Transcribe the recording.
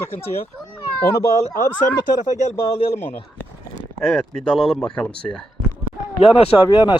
Sıkıntı yok. Onu bağlı. Abi sen bu tarafa gel, bağlayalım onu. Evet, bir dalalım bakalım suya. Yanaş abi, yanaş.